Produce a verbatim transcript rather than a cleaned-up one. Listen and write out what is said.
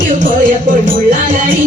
പോയപ്പോൾ മുള്ളാനഴിഞ്ഞു.